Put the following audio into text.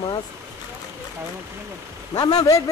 Mask. Ma'am ma'am wait.